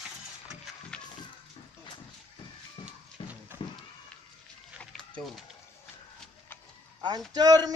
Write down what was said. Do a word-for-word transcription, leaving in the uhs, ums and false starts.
Hancur. Hancur.